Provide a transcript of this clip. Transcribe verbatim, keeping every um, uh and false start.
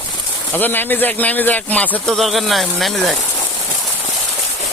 আচ্ছা, নামি যাক, নামি যাক, মাছের তো দরকার নাই, নামি যাক।